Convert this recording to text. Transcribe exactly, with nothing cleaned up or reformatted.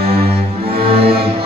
(no speech)